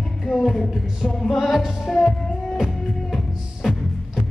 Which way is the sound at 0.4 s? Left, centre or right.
Centre.